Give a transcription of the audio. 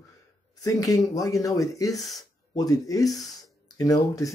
thinking, well, you know, it is what it is. You know, this